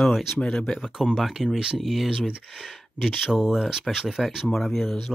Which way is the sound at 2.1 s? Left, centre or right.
Centre.